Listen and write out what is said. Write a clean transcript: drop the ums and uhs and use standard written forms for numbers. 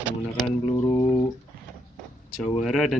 Menggunakan peluru Jawara dan